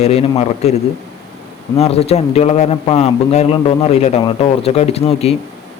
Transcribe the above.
ചെയ്യാനും മറക്കരുത്. ഒന്ന് നിറച്ച് ചണ്ടിയുള്ള കാരണം പാമ്പും കാര്യങ്ങളും ഉണ്ടോയെന്ന് അറിയില്ല കേട്ടോ. നമ്മൾ ടോർച്ചൊക്കെ അടിച്ച് നോക്കി.